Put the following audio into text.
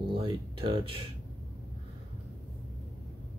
Light touch.